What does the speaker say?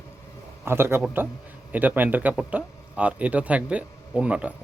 হাতার কাপড়টা, এটা প্যান্টের কাপড়টা, আর এটা থাকবে ওড়নাটা।